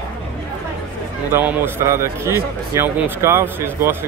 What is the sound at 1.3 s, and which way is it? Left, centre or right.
Speech, centre.